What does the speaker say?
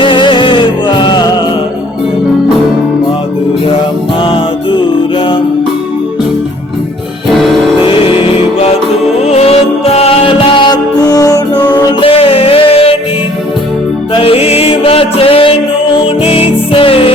మధుర మధురం. దేవదూతలకును లేని దైవజనుని.